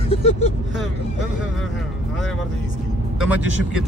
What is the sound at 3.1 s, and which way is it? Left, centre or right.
Speech, centre.